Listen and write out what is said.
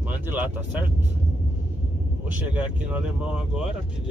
Mande lá, tá certo? Vou chegar aqui no Alemão agora, pedir.